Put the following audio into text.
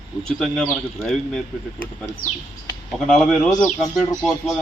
ఉచితంగా మనకు డ్రైవింగ్ నేర్పేటటువంటి పరిస్థితి. ఒక 40 రోజులు కంప్యూటర్ కోర్సులో.